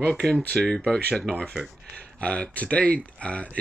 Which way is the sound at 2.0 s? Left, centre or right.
Left.